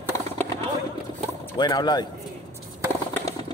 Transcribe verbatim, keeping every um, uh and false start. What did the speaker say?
Buena, Vladi.